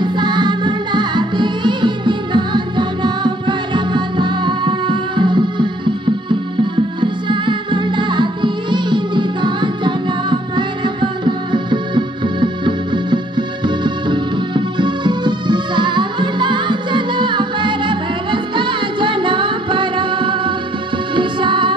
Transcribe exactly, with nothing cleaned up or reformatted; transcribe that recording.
Birsa Munda.